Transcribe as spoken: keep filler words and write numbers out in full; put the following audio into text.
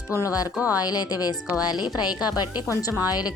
స్పూన్ల వరకు ఆయిల్ అయితే వేసుకోవాలి. ఫ్రై కాబట్టి కొంచెం ఆయిల్.